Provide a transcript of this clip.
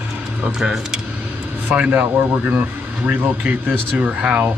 Okay. Find out where we're gonna relocate this to or how.